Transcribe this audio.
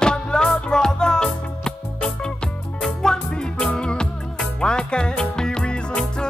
One blood brother, one people. Why can't we reason